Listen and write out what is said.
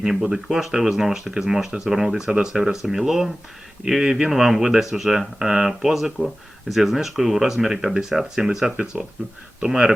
Будуть кошти, ви знову ж таки зможете звернутися до сервісу Мілоан, і він вам видасть вже позику зі знижкою у розмірі 50-70%. Тому я